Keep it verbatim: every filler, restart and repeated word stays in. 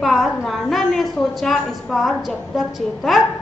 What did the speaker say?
बार राणा ने सोचा इस बार जब तक चेतक।